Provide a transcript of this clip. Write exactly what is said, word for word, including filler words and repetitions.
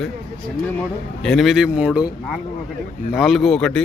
ఎనిమిది మూడు. ఎనిమిది మూడు. నాలుగు ఒకటి. నాలుగు ఒకటి.